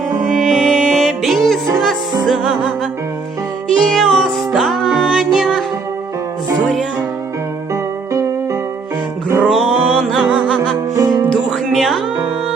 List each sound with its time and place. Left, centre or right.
0.3 s music: centre
3.8 s music: centre
7.7 s music: right
9.4 s music: centre
10.9 s music: right
11.5 s music: centre